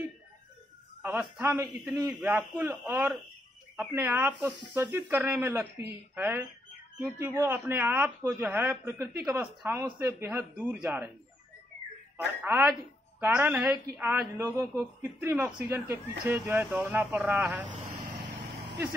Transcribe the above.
अवस्था में इतनी व्याकुल और अपने आप को सुसज्जित करने में लगती है, क्योंकि वो अपने आप को जो है प्राकृतिक अवस्थाओं से बेहद दूर जा रही है। और आज कारण है कि आज लोगों को कृत्रिम ऑक्सीजन के पीछे जो है दौड़ना पड़ रहा है। इस।